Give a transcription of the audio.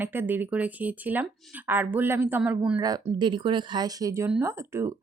অনেকটা দেরি করে খেয়েছিলাম। আর বললামই তো আমার বোনরা দেরি করে খায়, সেই জন্য একটু।